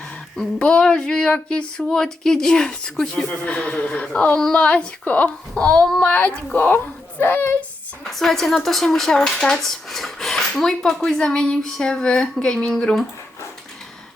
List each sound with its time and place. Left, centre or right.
0.3 s speech: centre
4.4 s speech: centre
4.6 s a woman's voice: centre
8.1 s speech: centre